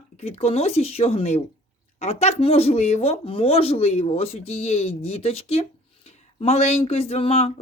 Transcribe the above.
квітконосі, що гнив. А так, можливо, ось у тієї діточки маленької з двома.